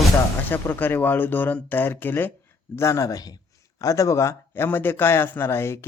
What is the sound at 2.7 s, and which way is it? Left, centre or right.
Speech, left.